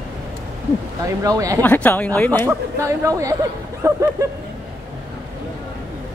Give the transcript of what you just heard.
Sao im ru vậy? Sao im vậy? Sao im ru vậy?